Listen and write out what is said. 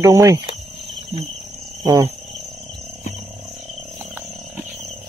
Dong may. Oh.